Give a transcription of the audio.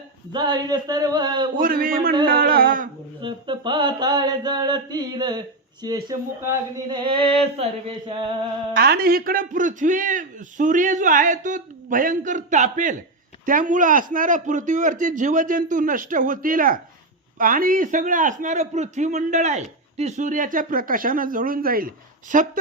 जाईल सर्व उर्वी मंडळ. सप्त पाताळ जळतील शेषमुखाग्नीने सर्वेशा. आणि इकडं पृथ्वी, सूर्य जो आहे तो भयंकर तापेल, त्यामुळं असणारं पृथ्वीवरचे जीवजंतू नष्ट होतील आणि सगळं असणारं पृथ्वीमंडळ आहे ती सूर्याच्या प्रकाशानं जळून जाईल. सप्त.